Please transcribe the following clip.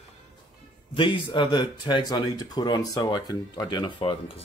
These are the tags I need to put on so I can identify them, because